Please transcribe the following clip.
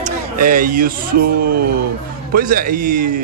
É isso. Pois é, e.